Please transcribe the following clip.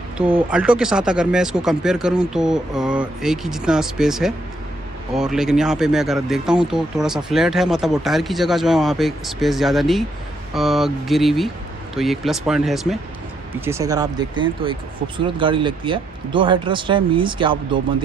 तो अल्टो के साथ अगर मैं इसको कंपेयर करूं तो एक ही जितना स्पेस है, और लेकिन यहाँ पे मैं अगर देखता हूँ तो थोड़ा सा फ्लैट है, मतलब वो टायर की जगह जो है वहाँ पे स्पेस ज़्यादा नहीं गिरी हुई, तो ये एक प्लस पॉइंट है इसमें। पीछे से अगर आप देखते हैं तो एक खूबसूरत गाड़ी लगती है। दो हेडरेस्ट है, मीन्स कि आप दो बंदे।